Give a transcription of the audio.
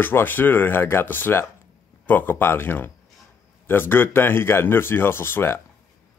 Rock should have got the slap fuck up out of him. That's a good thing he got Nipsey Hussle slap.